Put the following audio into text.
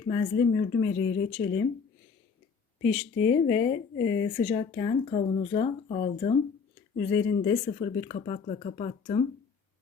Pekmezli mürdüm eriği reçelim pişti ve sıcakken kavanoza aldım. Üzerinde 0,1 kapakla kapattım.